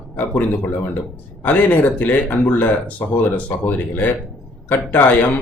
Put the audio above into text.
புரிந்து கொள்ள வேண்டும். அதே நேரத்திலே அன்புள்ள சகோதர சகோதரிகளே, கட்டாயம்.